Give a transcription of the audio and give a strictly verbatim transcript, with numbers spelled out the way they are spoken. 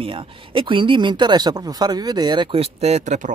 E quindi mi interessa proprio farvi vedere queste tre prove.